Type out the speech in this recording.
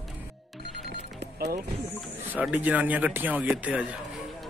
साडी जनानियां इकट्ठियां हो गई इत्थे अज।